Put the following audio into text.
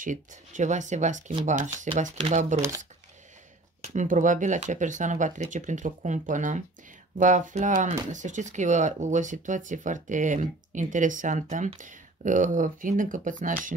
Ceva se va schimba și se va schimba brusc. Probabil acea persoană va trece printr-o cumpănă, va afla, să știți că e o situație foarte interesantă, fiind încăpățânat și